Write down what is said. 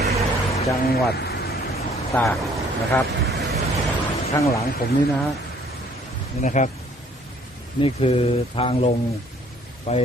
จังหวัด ตากนะครับ ข้างหลังผมนี่นะฮะ นี่นะครับ นี่คือทางลง ไป